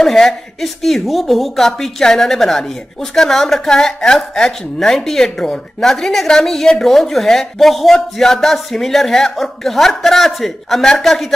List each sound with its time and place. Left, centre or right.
0.0 s a woman's voice: centre